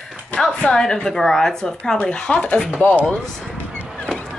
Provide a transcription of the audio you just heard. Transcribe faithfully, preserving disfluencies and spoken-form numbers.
Outside of the garage, so it's probably hot as balls.